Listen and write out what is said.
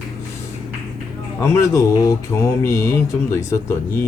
아무래도 경험이 좀 더 있었던 이